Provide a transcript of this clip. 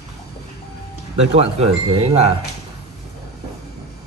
Đây các bạn có thể thấy là.